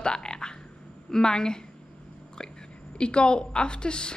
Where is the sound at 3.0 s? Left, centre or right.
Left.